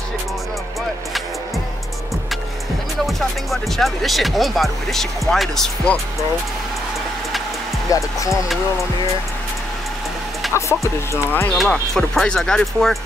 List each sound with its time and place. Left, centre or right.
3.1 s speech: centre
7.9 s speech: left
10.5 s speech: left
11.5 s speech: centre